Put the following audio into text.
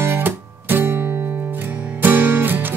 (no speech)